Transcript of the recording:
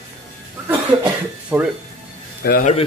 Sorry. Här har vi.